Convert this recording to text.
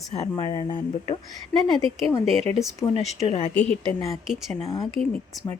ಸಾರು ಮಾಡೋಣ ಅಂದ್ಬಿಟ್ಟು ನಾನು ಅದಕ್ಕೆ ಒಂದು 2 ಸ್ಪೂನಷ್ಟು ರಾಗಿ ಹಿಟ್ಟನ್ನು ಹಾಕಿ ಚೆನ್ನಾಗಿ ಮಿಕ್ಸ್ ಮಾಡಿ.